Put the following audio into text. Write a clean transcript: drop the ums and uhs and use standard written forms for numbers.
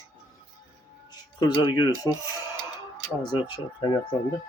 Şu kılcalı görüyorsunuz. Ağızları kaynaklandı.